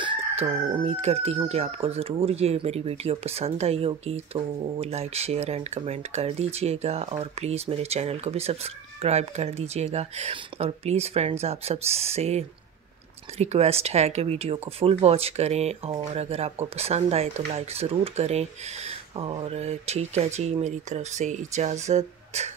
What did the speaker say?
तो उम्मीद करती हूँ कि आपको ज़रूर ये मेरी वीडियो पसंद आई होगी। तो like, share and comment कर दीजिएगा और प्लीज़ मेरे चैनल को भी सब्सक्राइब कर दीजिएगा। और प्लीज़ फ्रेंड्स, आप सबसे रिक्वेस्ट है कि वीडियो को फुल वॉच करें और अगर आपको पसंद आए तो लाइक ज़रूर करें। और ठीक है जी, मेरी तरफ से इजाज़त।